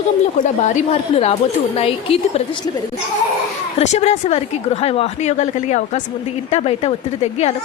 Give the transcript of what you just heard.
ఉద్యోగంలో కూడా భారీ మార్పులు రాబోతూ ఉన్నాయి. కీర్తి ప్రతిష్టలు పెరుగుతాయి. వృషభ రాశి వారికి గృహ వాహన యోగాలు కలిగే అవకాశం ఉంది. ఇంటా బయట ఒత్తిడి తగ్గి.